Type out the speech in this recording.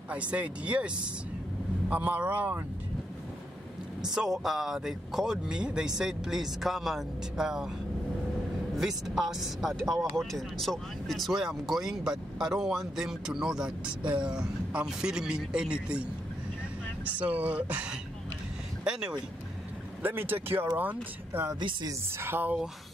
I said, yes, I'm around. So they called me. They said, please come and visit us at our hotel. So it's where I'm going, but I don't want them to know that I'm filming anything. So anyway, let me take you around. This is how.